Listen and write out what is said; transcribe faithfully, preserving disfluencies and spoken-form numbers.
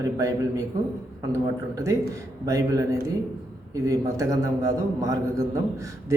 మరి బైబిల్ మీకు అందుబాటులో ఉంటుంది. బైబిల్ అనేది ఇది మత గ్రంథం కాదు, మార్గ గ్రంథం.